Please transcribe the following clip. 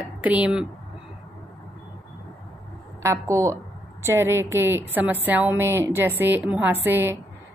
cream आपको चेहरे के समस्याओं में जैसे मुहासे,